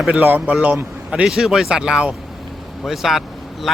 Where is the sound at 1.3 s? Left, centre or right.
Centre.